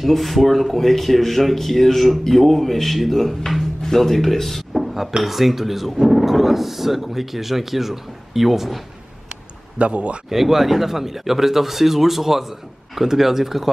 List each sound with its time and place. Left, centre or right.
0.0 s speech: centre
9.8 s speech: right
10.3 s speech: centre